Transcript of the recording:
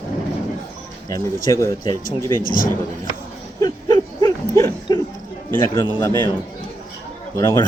대한민국 최고의 호텔 총지배인 출신이거든요. 맨날 그런 농담해요. 뭐라 뭐라.